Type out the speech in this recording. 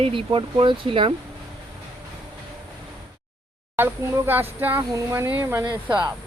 Report করেছিলাম। চাল কুমড়ো গাছটা হনুমানে মানে।